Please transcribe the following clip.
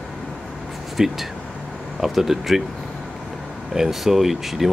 Fit after the drip, and so she didn't.